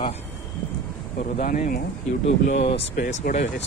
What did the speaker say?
వృధానేమో, యూట్యూబ్లో స్పేస్ కూడా వేస్ట్.